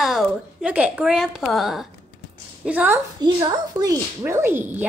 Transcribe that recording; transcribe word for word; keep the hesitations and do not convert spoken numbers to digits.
Look at Grandpa. He's off. He's awfully really young.